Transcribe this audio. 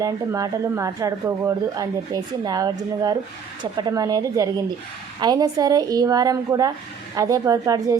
ఇలాంటి మాటలు మాట్లాడుకోకూడదు అని చెప్పేసి నాగార్జున గారు చెప్పటం అనేది జరిగింది. అయినా సరే ఈ వారం కూడా అదే పొరపాటు.